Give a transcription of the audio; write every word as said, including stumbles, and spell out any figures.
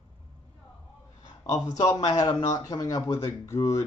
Off the top of my head, I'm not coming up with a good